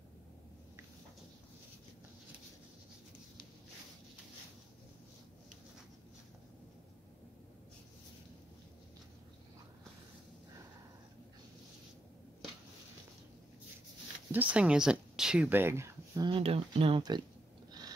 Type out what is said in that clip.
This thing isn't too big. I don't know if it...